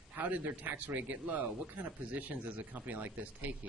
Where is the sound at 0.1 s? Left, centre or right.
Right.